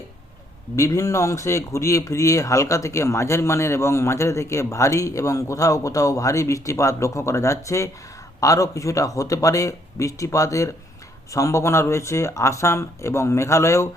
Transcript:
বিভিন্ন অংশে ঘুরিয়ে ফিরিয়ে হালকা থেকে মাঝারি মানের এবং মাঝারি থেকে ভারী এবং কোথাও কোথাও ভারী বৃষ্টিপাত লক্ষ্য করা যাচ্ছে। আরও কিছুটা হতে পারে বৃষ্টিপাতের সম্ভাবনা রয়েছে আসাম এবং মেঘালয়েও।